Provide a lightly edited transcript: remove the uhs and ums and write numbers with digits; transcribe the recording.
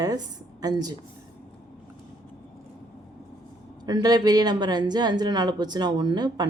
Plus 5. ரெண்டில் பெரிய number 5, 5இல் 4 போச்சுன்னா 1.